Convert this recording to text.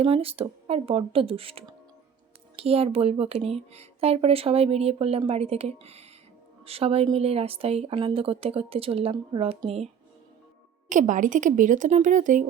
মানুষ তো, আর বড্ড দুষ্টু, কী আর বলবো ওকে নিয়ে। তারপরে সবাই বেরিয়ে পড়লাম বাড়ি থেকে। সবাই মিলে রাস্তায় আনন্দ করতে করতে চললাম রথ নিয়ে। বাড়ি থেকে বেরোতে না বেরোতেই।